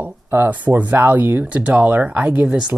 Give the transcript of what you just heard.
For value to dollar, I give this